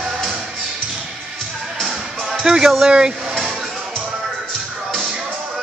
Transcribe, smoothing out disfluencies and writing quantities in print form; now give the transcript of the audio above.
Here we go, Larry.